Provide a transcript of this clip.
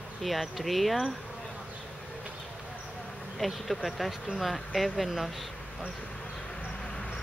Ιατρεία. Έχει το κατάστημα Έβενος, όχι.